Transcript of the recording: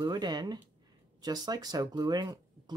Glue it in, just like so. Glue